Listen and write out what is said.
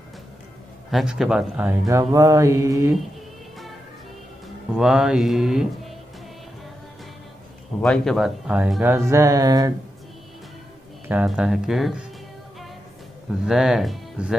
X के बाद आएगा Y, Y, Y के बाद आएगा Z। क्या आता है किड्स? Z।